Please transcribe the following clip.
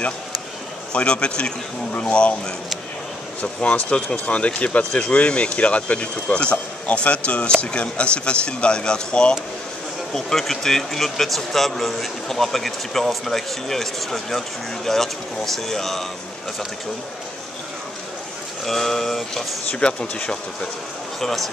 Enfin, il doit pas être ridicule contre bleu noir, mais bon. Ça prend un slot contre un deck qui est pas très joué, mais qui la rate pas du tout, quoi. C'est ça. En fait, c'est quand même assez facile d'arriver à 3. Pour peu que tu aies une autre bête sur table, il prendra pas Gatekeeper of Malakir, et si tout se passe bien, derrière tu peux commencer à faire tes clones. Paf. Super ton t-shirt en fait. Je te remercie.